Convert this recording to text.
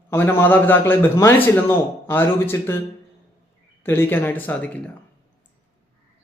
അവന്റെ മാതാപിതാക്കളെ ബഹുമാനിച്ചില്ലെന്നോ ആരോപിച്ചിട്ട് തെളിയിക്കാനായിട്ട് സാധിക്കില്ല.